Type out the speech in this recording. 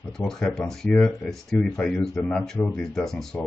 But what happens here is still, if I use the natural, this doesn't solve.